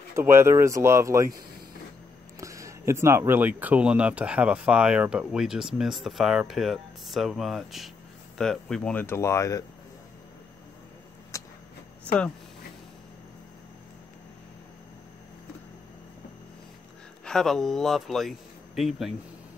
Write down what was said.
The weather is lovely. It's not really cool enough to have a fire, but we just missed the fire pit so much that we wanted to light it. So, have a lovely evening.